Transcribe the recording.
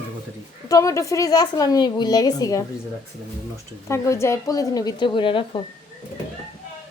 Tomato ফ্রিজে আসলে আমি ভুল গেছি গা। ফ্রিজে রাখছিলাম, নষ্ট হয়ে। থাকো, যাই পলিথিনের ভিতরে ভরে রাখো।